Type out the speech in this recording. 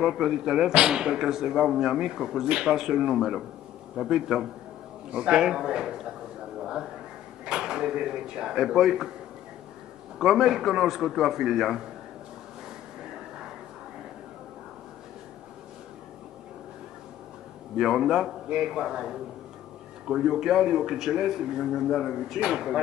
Proprio di telefono perché se va un mio amico così passo il numero, capito? Ok? Chissà com'è questa cosa qua, eh? Come verniciato. E poi come riconosco tua figlia? Bionda? Vieni qua, dai. Con gli occhiali, occhi celesti, bisogna andare vicino per